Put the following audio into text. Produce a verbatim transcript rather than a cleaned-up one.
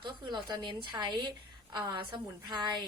ก็คือเราจะเน้นใช้ สมุนไพร